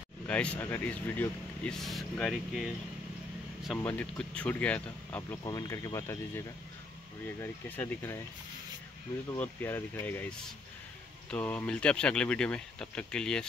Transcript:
Guys अगर इस गाड़ी के संबंधित कुछ छूट गया तो आप लोग कमेंट करके बता दीजिएगा। और ये गाड़ी कैसा दिख रहा है, मुझे तो बहुत प्यारा दिख रहा है गाइस। तो मिलते हैं आपसे अगले वीडियो में, तब तक के लिए।